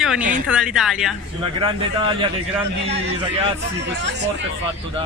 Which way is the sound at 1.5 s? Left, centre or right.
Centre.